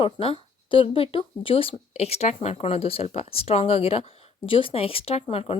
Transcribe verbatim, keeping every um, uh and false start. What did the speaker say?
ಬೀಟ್ರೋಟ್ನ ತುರಿದ್ಬಿಟ್ಟು juice extract ಮಾಡ್ಕೊಳೋದು, ಸ್ವಲ್ಪ strong ಆಗಿರೋ ಜ್ಯೂಸನ್ನ ಎಕ್ಸ್ಟ್ರಾಕ್ಟ್ ಮಾಡ್ಕೊಂಡು.